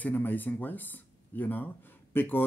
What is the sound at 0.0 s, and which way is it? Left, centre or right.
Speech, left.